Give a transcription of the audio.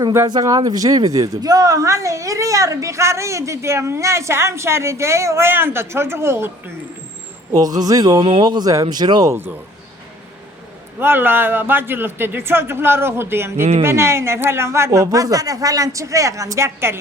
Ben sana hani bir şey mi dedim? Yo hani iri yarı bir karıydı diyeyim. Neyse hemşeri değil o yanda çocuk okuttuydu. O kızıydı, onun o kızı hemşire oldu. Vallahi bacılık dedi, çocuklar okuduyum dedi. Ben evine falan var O burada. Pazara falan çıkıyor denk.